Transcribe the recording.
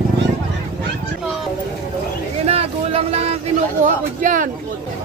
Sige na, gulang lang ang kinukuha ko dyan.